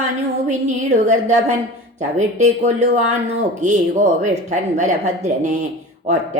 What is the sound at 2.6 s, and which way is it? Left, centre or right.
A woman's voice, right.